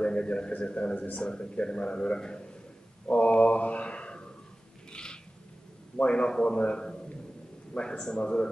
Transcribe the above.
Engedjenek, ezért elnézést szeretnék kérni már előre. A mai napon megköszönöm az örök.